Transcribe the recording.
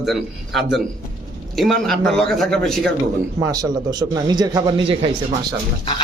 দেন আর দেন। ইমান আপনার লগে থাকলে আপনি স্বীকার করবেন। মাশাআল্লাহ দর্শক, না নিজের খাবার নিজে খাইছে মাশাআল্লাহ।